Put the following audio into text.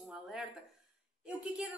Um alerta. E o que que